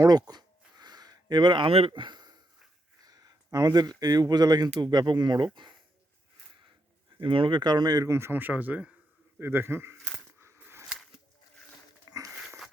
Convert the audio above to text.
মড়ক। এবার আমের আমাদের এই উপজেলা কিন্তু ব্যাপক মড়ক। এই মড়কের কারণে এরকম সমস্যা হয়েছে। এই দেখেন।